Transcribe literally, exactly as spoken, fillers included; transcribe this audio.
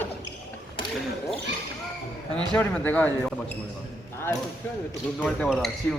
작년 시월이면 내가 이제 맞추고 내가. 아, 또 표현을 또 운동할 때마다 지금.